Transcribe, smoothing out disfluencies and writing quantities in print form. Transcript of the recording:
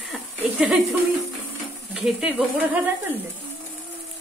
এটাই তুমি ঘেটে গোবর ঘাটা করলে।